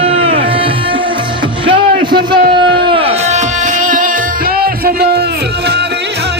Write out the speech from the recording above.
Jai Sardar, Jai Sardar.